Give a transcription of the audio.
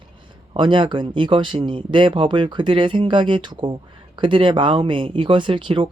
언약은 이것이니 내 법을 그들의 생각에 두고 그들의 마음에 이것을 기록.